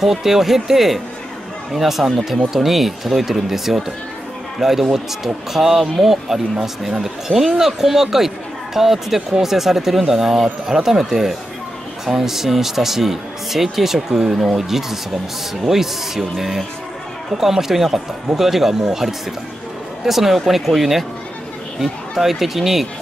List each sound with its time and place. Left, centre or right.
0.0 s speech: centre